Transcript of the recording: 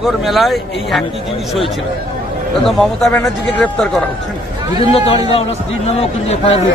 মেলায় এই একই জিনিস হয়েছিল, তো মমতা ব্যানার্জিকে গ্রেপ্তার করা উচিত। জিতেন্দ্র তিওয়ারি বা ওনার স্ত্রীর নামেও কিন্তু এফআইআর।